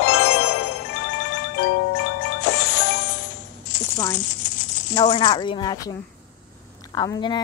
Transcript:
It's fine. No, we're not rematching. I'm gonna